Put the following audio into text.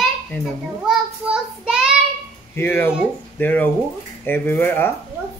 And a And a wolf. Wolf, wolf there. Here a wolf, there a wolf, everywhere a Wolf.